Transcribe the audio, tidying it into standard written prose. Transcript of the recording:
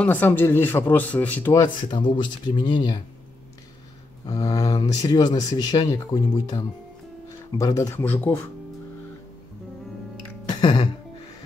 На самом деле весь вопрос в ситуации, там, в области применения. На серьезное совещание какой-нибудь там бородатых мужиков.